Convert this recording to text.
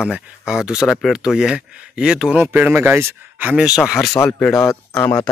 आम है। और दूसरा पेड़ तो ये है। ये दोनों पेड़ में गाइस हमेशा हर साल पेड़ आम आता।